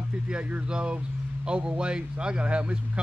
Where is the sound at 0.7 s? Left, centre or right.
Right.